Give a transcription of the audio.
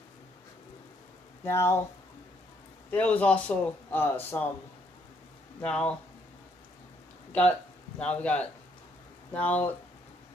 Now, there was also some. Now.